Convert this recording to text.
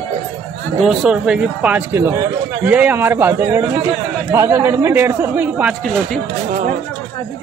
200 रुपये की 5 किलो। यही हमारे बहादुरगढ़ में थी, बहादुरगढ़ में 150 रुपये की 5 किलो थी।